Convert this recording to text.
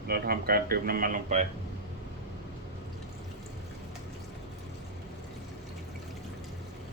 เราทำการเติมน้ำมันลงไป